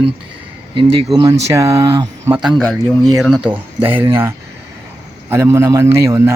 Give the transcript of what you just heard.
Hindi ko man siya matanggal yung yero na to dahil nga alam mo naman ngayon na.